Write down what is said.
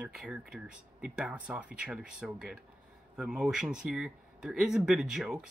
Their characters, they bounce off each other so good. The emotions here, there is a bit of jokes.